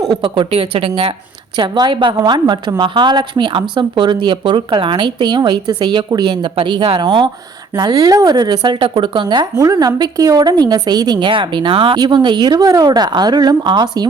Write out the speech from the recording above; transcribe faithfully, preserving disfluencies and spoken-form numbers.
உப்பை கொட்டி வச்சிடுங்க. செவ்வாய் பகவான் மற்றும் மகாலட்சுமி அம்சம் பொருந்திய பொருட்கள் அனைத்தையும் வைத்து செய்யக்கூடிய இந்த பரிகாரம் நல்ல ஒரு ரிசல்ட்டை கொடுக்குங்க. முழு நம்பிக்கையோட நீங்க செய்தீங்க அப்படின்னா இவங்க இருவரோட அருளும் ஆசையும்.